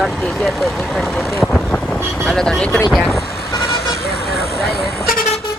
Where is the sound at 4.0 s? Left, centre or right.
Left.